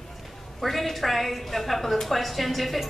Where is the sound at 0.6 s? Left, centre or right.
Centre.